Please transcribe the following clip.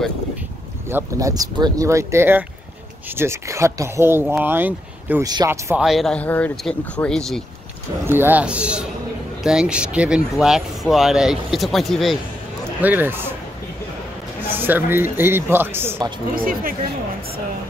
Yep, and that's Brittany right there. She just cut the whole line. There was shots fired, I heard. It's getting crazy. Yes. Thanksgiving Black Friday. They took my TV. Look at this. 70, 80 bucks. Watch me. Let me see if my grandma wants.